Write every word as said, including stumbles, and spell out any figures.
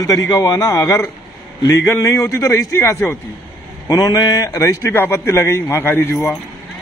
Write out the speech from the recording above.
तरीका हुआ ना, अगर लीगल नहीं होती तो रजिस्ट्री कहाँ से होती? उन्होंने रजिस्ट्री पे आपत्ति लगाई, वहां खारिज हुआ।